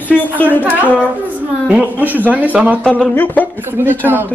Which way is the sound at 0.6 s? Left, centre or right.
Right.